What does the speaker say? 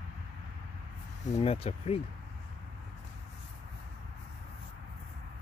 Dimineața frig.